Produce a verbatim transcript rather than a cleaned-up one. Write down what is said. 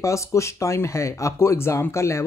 पास कुछ टाइम है, आपको एग्ज़ाम का लेवल।